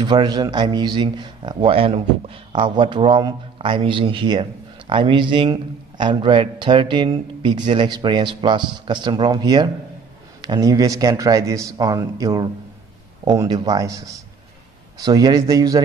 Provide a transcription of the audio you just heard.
Version I'm using and what ROM I'm using here. I'm using Android 13 Pixel Experience Plus custom ROM here, and you guys can try this on your own devices. So here is the user.